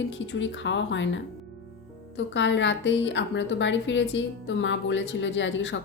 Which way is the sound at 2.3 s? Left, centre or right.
Left.